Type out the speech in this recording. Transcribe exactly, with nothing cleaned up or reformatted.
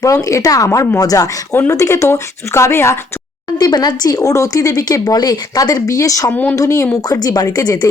বরং এটা আমার মজা। অন্যদিকে তো কাবেয়া শান্তি ব্যানার্জি ও রতি দেবীকে বলে তাদের বিয়ের সম্বন্ধ নিয়ে মুখার্জি বাড়িতে যেতে।